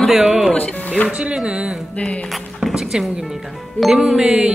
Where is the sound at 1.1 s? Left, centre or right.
Right.